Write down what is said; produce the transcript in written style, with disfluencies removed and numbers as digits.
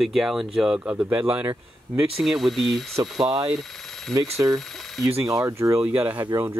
The gallon jug of the bedliner, mixing it with the supplied mixer using our drill. You gotta have your own drill.